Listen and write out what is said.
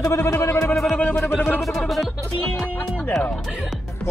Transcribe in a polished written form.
チーンだよ。